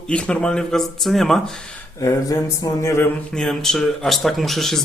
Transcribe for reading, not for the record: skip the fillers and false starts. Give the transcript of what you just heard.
Ich normalnie w gazetce nie ma, więc no nie wiem, czy aż tak muszę się z